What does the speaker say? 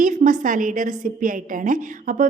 Beef മസാലയുടെ recipe ആയിട്ടാണ്. അപ്പോൾ